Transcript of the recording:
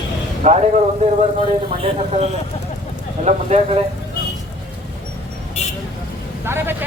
ಗಾಡಿಗಳು ಒಂದೇ ಇರಬಾರ್ದು ನೋಡಿ ಇಲ್ಲಿ ಮಂಡ್ಯ ಸರ್ಕಲ್ ಎಲ್ಲ ಮುಂದೆ ಕಡೆ.